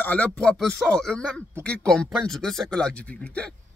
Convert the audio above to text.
À leur propre sort eux-mêmes pour qu'ils comprennent ce que c'est que la difficulté.